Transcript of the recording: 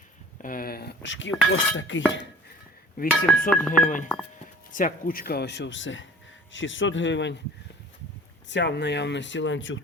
Шків ось такий 800 гривень. Ця кучка ось все 600 гривень. Ця в наявності ланцюг.